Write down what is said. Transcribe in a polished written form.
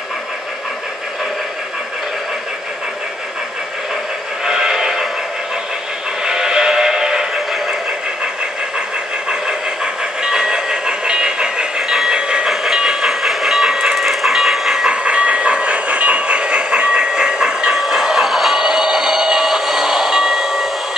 (no speech)